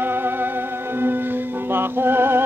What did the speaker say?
Bajo.